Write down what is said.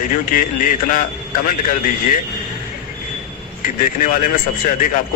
के लिए इतना कमेंट कर दीजिए कि देखने वाले में सबसे अधिक आपको।